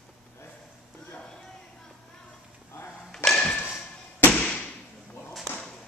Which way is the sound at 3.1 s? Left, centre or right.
Centre.